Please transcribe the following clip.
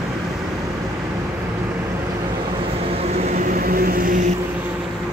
(no speech)